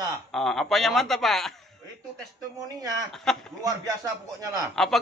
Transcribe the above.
Apanya mantap, Pak? Itu testimoninya luar biasa pokoknya lah. Apa?